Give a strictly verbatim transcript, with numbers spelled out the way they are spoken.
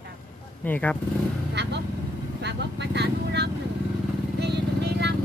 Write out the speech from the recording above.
นี่ครับ ปลาบอก ปลาบอกภาษานูลำหนึ่ง นี่นี่ลำ